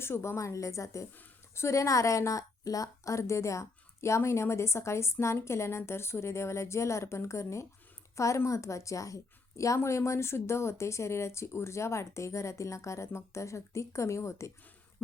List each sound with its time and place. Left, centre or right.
0.0 s a woman's voice: left
1.5 s a woman's voice: left
8.1 s a woman's voice: left